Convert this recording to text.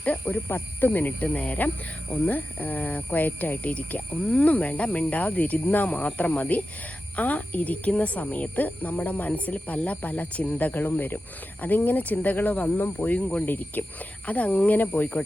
ഒരു 10 മിനിറ്റ് നേരം ഒന്ന് ക്വയറ്റായിട്ടിരിക്കുക. ഒന്നും വേണ്ട, മിണ്ടാതിരുന്നാൽ മാത്രം മതി. ആ ഇരിക്കുന്ന സമയത്ത് നമ്മുടെ മനസ്സിൽ പല പല ചിന്തകളും വരും. അതിങ്ങനെ ചിന്തകൾ വന്നും പോയും കൊണ്ടിരിക്കും. അതങ്ങനെ പോയിക്കോട്ടെ.